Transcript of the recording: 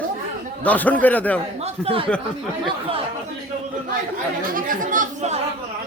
দর্শন করে দাও।